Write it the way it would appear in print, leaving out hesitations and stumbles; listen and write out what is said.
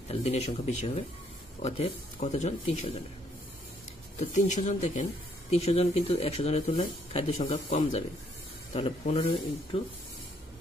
তাহলে দিনের সংখ্যা বেশি হবে। অতএব কতজন? 300 জনের। তো 300 জন দেখেন, 300 জন কিন্তু 100 জনের তুলনায় খাদ্য সংখ্যা কম যাবে। তাহলে 15 ইন্টু